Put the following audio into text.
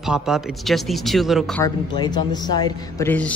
Pop up. It's just these two little carbon blades on the side, but it is